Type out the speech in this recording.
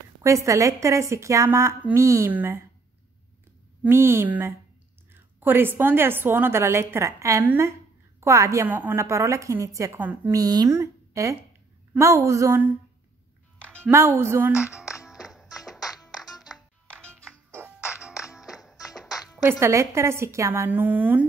Questa lettera si chiama Mim. Mim. Corrisponde al suono della lettera M. Qua abbiamo una parola che inizia con Mim e Mausun. Mausun. Questa lettera si chiama Nun.